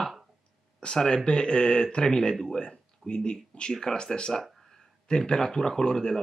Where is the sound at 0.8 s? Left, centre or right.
Left.